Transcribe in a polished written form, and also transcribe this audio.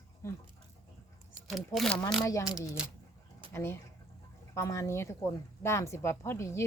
เพิ่นพรมน้ำมันมาอย่างดี อันนี้ ประมาณนี้ทุกคนด้ามสิแบบพอดี